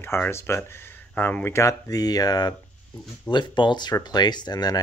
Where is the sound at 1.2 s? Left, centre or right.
Left.